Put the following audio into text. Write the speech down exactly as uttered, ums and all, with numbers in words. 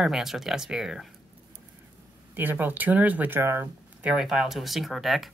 Pyromancer of the Ice Barrier. These are both tuners, which are very vital to a Synchro deck.